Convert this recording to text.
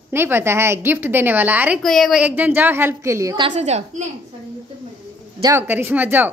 नहीं पता है, गिफ्ट देने वाला। अरे कोई एक जन जाओ हेल्प के लिए, कहाँ से जाओ? नहीं, जाओ करिश्मा जाओ।